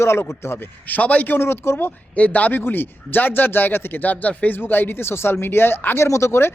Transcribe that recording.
জোরালো করতে হবে। সবাইকে অনুরোধ করব এই দাবিগুলি যার যার জায়গা থেকে, যার যার ফেসবুক আইডিতে, সোশ্যাল মিডিয়ায় আগের মতো করে।